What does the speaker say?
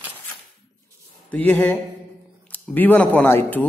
तो ये है V1 upon I2।